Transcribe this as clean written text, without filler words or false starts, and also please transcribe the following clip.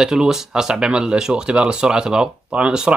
لوس هسه بيعمل شو اختبار للسرعه تبعه. طبعا السرعة.